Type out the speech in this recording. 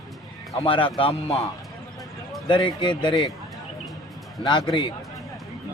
અમારા ગામમાં દરેકે દરેક નાગરિક.